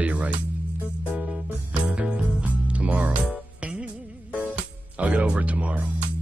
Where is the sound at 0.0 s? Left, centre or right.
Right.